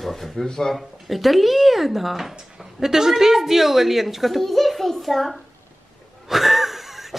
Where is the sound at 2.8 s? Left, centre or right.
Centre.